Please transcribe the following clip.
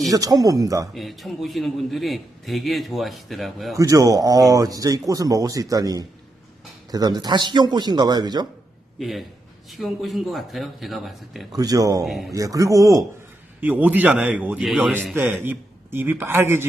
진짜 처음 봅니다. 예, 처음 보시는 분들이 되게 좋아하시더라고요. 그죠? 아, 진짜 이 꽃을 먹을 수 있다니. 대단합니다. 다 식용꽃인가 봐요, 그죠? 예, 식용꽃인 것 같아요. 제가 봤을 때. 그죠? 예. 예, 그리고 이 오디잖아요, 이거 오디. 우리 어렸을 때 입이 빨개지.